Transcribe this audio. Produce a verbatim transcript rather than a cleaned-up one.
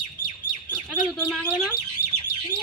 এখন তোর মা খাবে না?